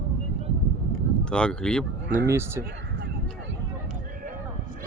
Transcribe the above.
Так, Гліб на місці.